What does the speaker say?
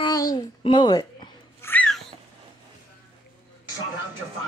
Move it.